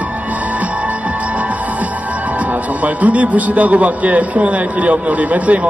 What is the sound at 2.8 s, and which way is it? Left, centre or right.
A man's voice, right.